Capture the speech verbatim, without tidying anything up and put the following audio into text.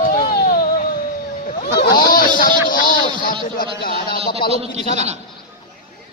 Oh, satu, oh, satu, dua, tiga. Ada Bapak Luki di sana.